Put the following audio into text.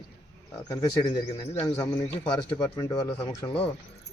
Confess చేయడం జరిగిందండి. దానికి సంబంధించి ఫారెస్ట్ డిపార్ట్మెంట్ వాళ్ళ సమక్షంలో.